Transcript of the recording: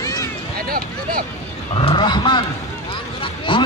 Rahman.